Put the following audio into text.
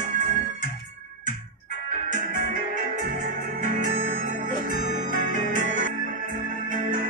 (no speech)